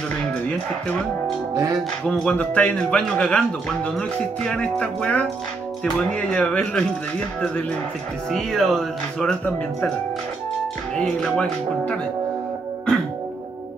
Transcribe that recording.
Los ingredientes, este weón. ¿Eh? Como cuando estáis en el baño cagando, cuando no existían estas weas, te ponías ya a ver los ingredientes del insecticida o del desodorante ambiental. Ahí la weá que encontraras.